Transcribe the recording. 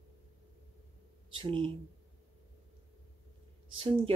주님, 순결.